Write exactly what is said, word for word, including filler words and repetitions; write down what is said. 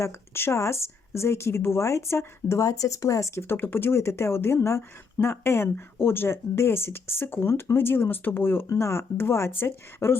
Як час, за який відбувається двадцять сплесків, тобто поділити Т один на, на N. Отже, десять секунд ми ділимо з тобою на двадцять.